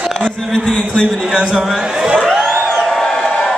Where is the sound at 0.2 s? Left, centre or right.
Centre.